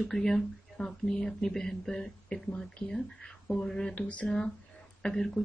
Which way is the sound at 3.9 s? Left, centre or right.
Left.